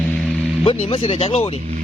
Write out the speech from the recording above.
เบิดนี่มันสิได้จักโลนี่